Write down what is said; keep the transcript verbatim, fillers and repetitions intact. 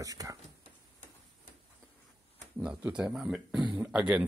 No tutaj mamy agenta.